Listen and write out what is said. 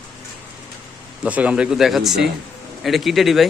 দর্শক, আমরা একটু দেখাচ্ছি। এটা কি টেডি ভাই?